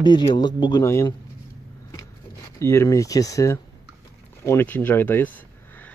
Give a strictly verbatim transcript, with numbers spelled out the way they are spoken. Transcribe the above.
Bir yıllık, bugün ayın yirmi ikisi, on ikinci aydayız.